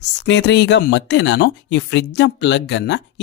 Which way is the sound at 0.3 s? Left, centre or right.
Left.